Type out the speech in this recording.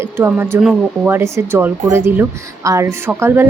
একটু আমার জন্য ORS-এর জল করে দিল। আর সকালবেলা।